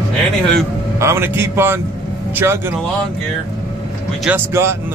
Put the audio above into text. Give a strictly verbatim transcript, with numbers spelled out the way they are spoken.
Anywho, I'm gonna keep on chugging along here. We just got in the